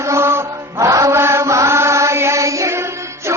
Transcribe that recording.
பவமாயையில்.